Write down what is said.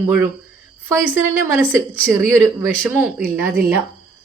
ഫൈസലിന്റെ മനസ്സിൽ ചെറിയൊരു വിഷമവും ഇല്ലാതില്ല.